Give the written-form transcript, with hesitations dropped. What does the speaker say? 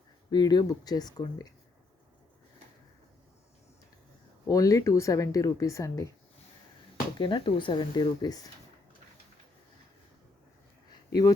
Video book చేసుకోండి. Only 270 rupees అండి. ఓకేనా? 270 రూపీస్. ఇవి.